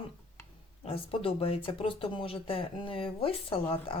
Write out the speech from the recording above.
Сподобається. Просто можете не весь салат, а